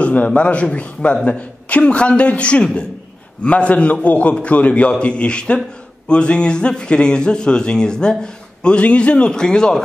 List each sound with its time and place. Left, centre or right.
0.0 s a man's voice: left